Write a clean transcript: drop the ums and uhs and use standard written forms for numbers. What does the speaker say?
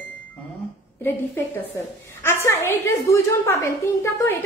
এটা ডিফেক্ট আছে। আচ্ছা, এই ড্রেস দুইজন পাবেন, তিনটা তো এটা।